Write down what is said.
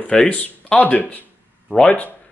Face, I did, right?